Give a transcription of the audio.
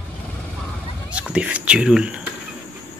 Eksekutif jadul.